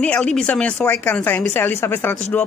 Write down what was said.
Ini LD bisa menyesuaikan sayang, bisa LD sampai 120,